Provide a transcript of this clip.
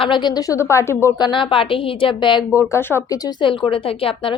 আমরা কিন্তু শুধু পার্টি বোরকা না, পার্টি হিজাব, ব্যাগ, বোরকা সবকিছু সেল করে থাকি। আপনারা।